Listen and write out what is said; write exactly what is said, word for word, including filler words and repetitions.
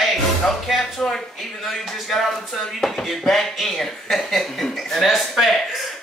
Hey, no cap, Troy. Even though you just got out of the tub, you need to get back in. And that's facts.